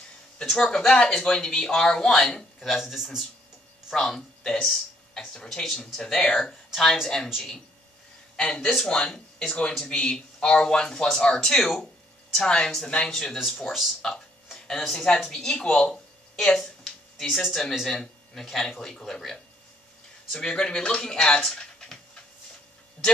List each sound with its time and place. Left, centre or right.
0.4 s a man's voice: centre
3.9 s a man's voice: centre
6.7 s speech: centre
8.4 s a man's voice: centre
8.6 s speech: centre
8.9 s a man's voice: centre